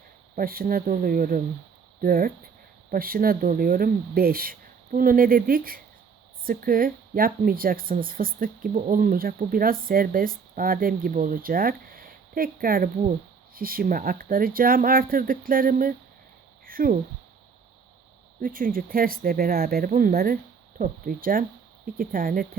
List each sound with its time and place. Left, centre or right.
0.3 s speech: right
18.3 s speech: right